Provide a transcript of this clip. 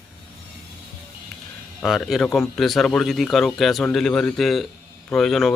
আর এরকম pressure board যদি কারো ক্যাশ অন ডেলিভারিতে প্রয়োজন,